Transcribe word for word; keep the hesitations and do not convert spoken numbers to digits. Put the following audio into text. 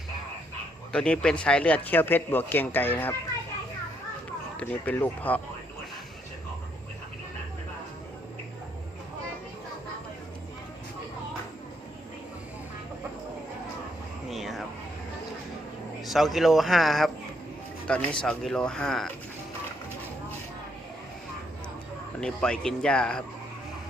ตัวนี้เป็นสายเลือดเขี้ยวเพชรบวกเกียงไก่นะครับ ตัวนี้เป็นลูกเพาะ นี่นะครับ สองกิโลห้าครับ ตอนนี้สองกิโลห้า ตอนนี้ปล่อยกินหญ้าครับ